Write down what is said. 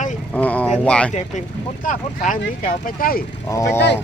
อ๋อ แต่ วาย จะเป็นคนค้าคนขายมีจะเอาไปใช้ อ๋อ ไปใช้